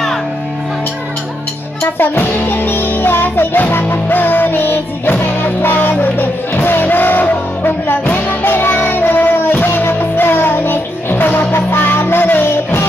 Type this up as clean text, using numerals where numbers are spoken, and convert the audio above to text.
Más o menos 100 días, hay de vacaciones y llegan las clases de nuevo. Un problema en verano y en ocasiones, como pasarlo de.